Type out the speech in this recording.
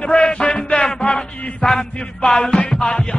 Brethren them from East and Tivoli.